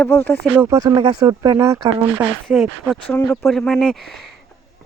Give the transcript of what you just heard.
বলতেছিল প্রথমে গাছে উঠবে না, কারণ গাছে প্রচণ্ড পরিমাণে।